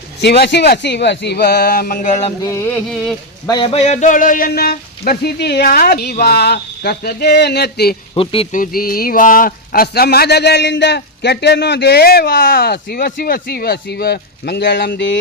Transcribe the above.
ಶಿವ ಶಿವ ಶಿವ ಶಿವ ಮಂಗಳಂ ದೇಹಿ. ಭಯ ಭಯದೊಳು ಎನ್ನ ಬರ್ಸಿದೀಯಾ ಜೀವ, ಕಷ್ಟದೇನೆತ್ತಿ ಹುಟ್ಟಿತು ಜೀವ, ಅಸಮಾಧಗಳಿಂದ ಕೆಟ್ಟೆನೋ ದೇವ. ಶಿವ ಶಿವ ಶಿವ ಶಿವ ಮಂಗಳಂ.